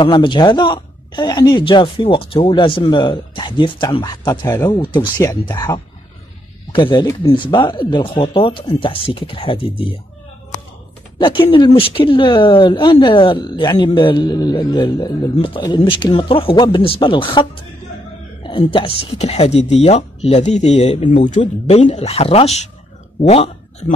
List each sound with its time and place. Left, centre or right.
0.0 s speech: centre
11.1 s a woman's voice: centre